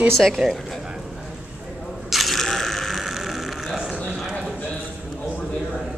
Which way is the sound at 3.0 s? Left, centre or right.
Centre.